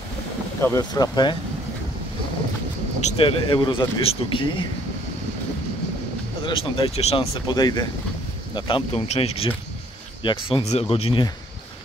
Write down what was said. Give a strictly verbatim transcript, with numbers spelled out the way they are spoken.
Kawę frappe. cztery euro za dwie sztuki. A zresztą dajcie szansę, podejdę na tamtą część, gdzie, jak sądzę, o godzinie